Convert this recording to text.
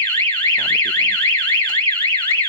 สตาร์ทไม่ติดนะฮะ